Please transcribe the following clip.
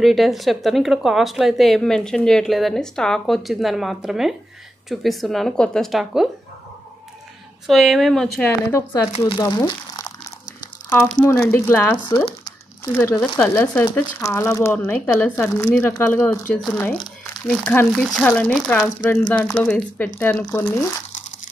Details చెప్తాను. ఇక్కడ కాస్ట్లో అయితే ఏం మెన్షన్ చేయట్లేదండి, స్టాక్ వచ్చిందని మాత్రమే చూపిస్తున్నాను, కొత్త స్టాకు. సో ఏమేమి వచ్చాయనేది ఒకసారి చూద్దాము. హాఫ్ మూన్ అండి, గ్లాస్ చూసారు కదా, కలర్స్ అయితే చాలా బాగున్నాయి. కలర్స్ అన్ని రకాలుగా వచ్చేస్తున్నాయి. మీకు కనిపించాలని ట్రాన్స్పరెంట్ దాంట్లో వేసి పెట్టాను కొన్ని.